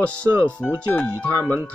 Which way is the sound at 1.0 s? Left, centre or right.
Centre.